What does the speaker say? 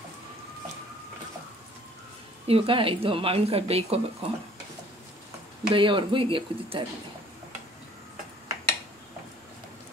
ಇವಾಗ ಇದು ಮಾವಿನಕಾಯಿ ಬೇಯ್ಕೋಬೇಕು. ಬೇಯೋವರೆಗೂ ಹೀಗೆ ಕುದೀತಾ ಇರಲಿ.